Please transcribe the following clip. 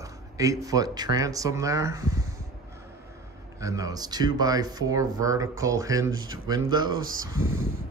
8-foot transom there. And those 2x4 vertical hinged windows.